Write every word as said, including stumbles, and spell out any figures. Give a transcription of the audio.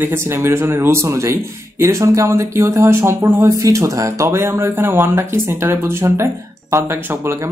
দেখেছিলাম ইরোশনের রুলস অনুযায়ী ইরোশনকে আমাদের কি হতে হয়, সম্পূর্ণভাবে ফিট হতে হয়, তবেই আমরা এখানে ওয়ান রাখি সেন্টারের পজিশনটায়, বাদ বাকি সবগুলোকে।